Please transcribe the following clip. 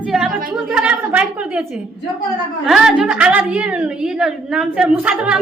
আবার চুল ধরে আমরা বাইর করে দিয়েছে। হ্যাঁ, আলাদা ইয়ে নাম সে মুসাদের।